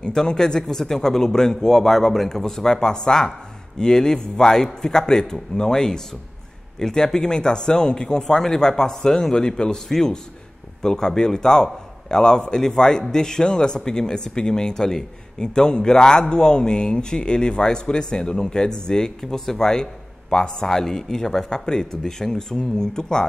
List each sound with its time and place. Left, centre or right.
0.0 s speech: centre